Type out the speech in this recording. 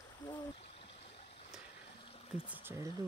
Tôi chỉ chạy luôn.